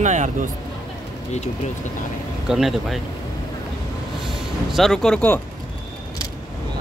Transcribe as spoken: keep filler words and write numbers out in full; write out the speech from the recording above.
ना यार दोस्त, ये चुप रहे, उसका काम है। करने दे भाई। सर रुको रुको।